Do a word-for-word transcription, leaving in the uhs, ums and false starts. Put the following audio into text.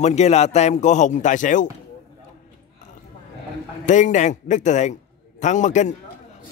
Bên kia là tem của Hùng Tài Xỉu, Tiên Đèn Đức Từ Thiện, Thắng Mắt Kính.